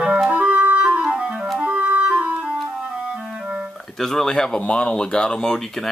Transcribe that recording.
It doesn't really have a mono legato mode you can